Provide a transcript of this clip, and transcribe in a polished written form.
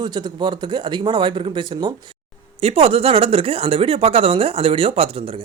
உச்சத்துக்கு போகிறதுக்கு அதிகமான வாய்ப்பு இருக்குன்னு பேசியிருந்தோம். இப்போ அதுதான் நடந்திருக்கு. அந்த வீடியோ பார்க்காதவங்க அந்த வீடியோ பார்த்துட்டு வந்துருங்க.